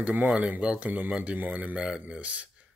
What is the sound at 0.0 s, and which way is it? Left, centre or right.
Speech, right.